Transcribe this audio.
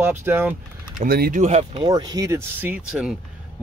Flops down, and then you do have more heated seats and